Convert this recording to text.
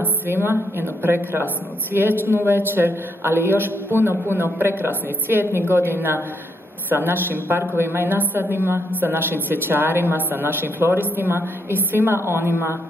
Svima jednu prekrasnu cvjetnu večer, ali još puno, puno prekrasnih cvjetnih godina sa našim parkovima i nasadima, sa našim cvjećarima, sa našim floristima i svima onima.